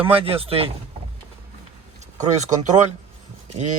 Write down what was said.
Медіа стоїть круїз-контроль і.